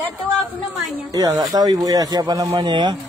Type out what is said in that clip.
Nggak tahu aku namanya. Iya, nggak tahu Ibu ya siapa namanya ya.